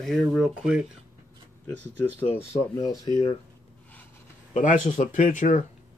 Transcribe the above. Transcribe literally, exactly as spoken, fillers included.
Here real quick. This is just uh, something else here. But that's just a picture.